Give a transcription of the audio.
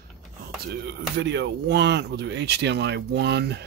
We'll do video 1, we'll do HDMI 1.